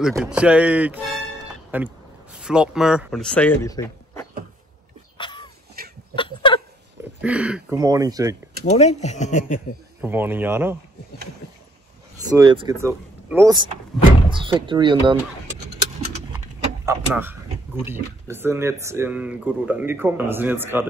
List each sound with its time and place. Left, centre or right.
0.1 s speech: centre
3.7 s a sound: centre
7.2 s speech: centre
7.8 s speech: centre
8.6 s speech: left
10.0 s speech: centre
12.3 s speech: centre
16.8 s speech: centre